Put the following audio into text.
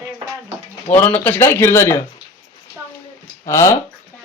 पोरांना कशी काय खीर झाली? हा.